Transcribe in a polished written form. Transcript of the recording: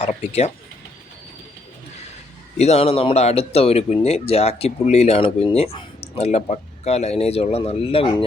അർപ്പിക്കാം. ഇതാണ് നമ്മുടെ അടുത്ത ഒരു കുഞ്ഞ്, ജാക്കിപ്പുള്ളിയിലാണ് കുഞ്ഞ്. നല്ല പക്ക ലൈനേജുള്ള നല്ല കുഞ്ഞാണ്.